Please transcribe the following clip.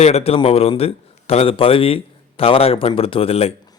இடத்திலும் அவர் தனது பதவியை தவறாக பயன்படுத்துவதில்லை.